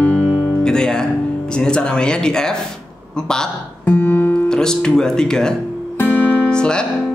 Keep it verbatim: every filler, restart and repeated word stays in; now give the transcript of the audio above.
Gitu ya. Di sini cara mainnya di F empat, terus dua tiga, slap.